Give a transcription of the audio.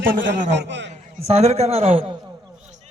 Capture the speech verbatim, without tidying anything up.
संपन्न करणार आहोत, सादर करणार आहोत.